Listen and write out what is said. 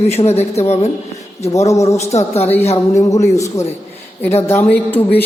টেলিভিশনে দেখতে পাবেন যে বড় বড় ওস্তাদ তার এই হারমোনিয়ামগুলো ইউজ করে। এটা দামে একটু বেশি।